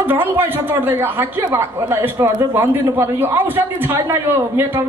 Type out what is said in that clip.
झन् पैसा चढ्दै गयो। के भएको होला यस्तो? हजुर भनिदिनु पर्यो। यो औषधि छैन यो मेटाउने।